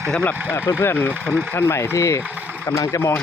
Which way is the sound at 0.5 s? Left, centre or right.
Left.